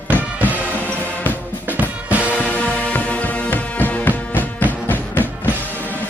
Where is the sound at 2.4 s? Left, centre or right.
Centre.